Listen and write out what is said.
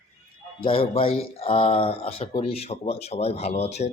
যাই হোক ভাই, আশা করি সবাই ভালো আছেন।